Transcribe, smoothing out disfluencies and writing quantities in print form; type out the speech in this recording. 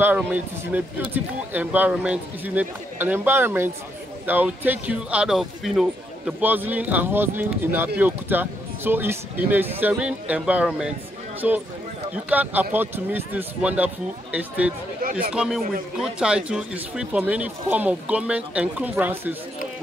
Environment is in a beautiful environment. It's in an environment that will take you out of, you know, the bustling and hustling in Abeokuta. So it's in a serene environment. So you can't afford to miss this wonderful estate. It's coming with good title. It's free from any form of government encumbrances.